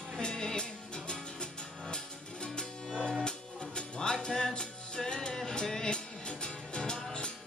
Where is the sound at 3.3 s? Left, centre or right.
Left.